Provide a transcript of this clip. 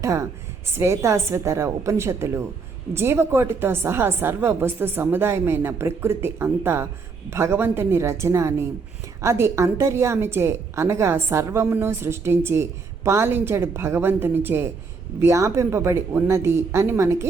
శ్వేతాశ్వతర ఉపనిషత్తులు జీవకోటితో సహా సర్వ వస్తు సముదాయమైన ప్రకృతి అంతా భగవంతుని రచన అని, అది అంతర్యామిచే అనగా సర్వమును సృష్టించి పాలించడి భగవంతునిచే వ్యాపింపబడి ఉన్నది అని మనకి.